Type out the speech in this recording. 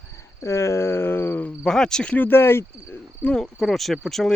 багатших людей. Ну, коротше, почали.